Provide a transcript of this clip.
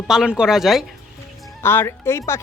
পালন করা যায়। আর এই পাখি।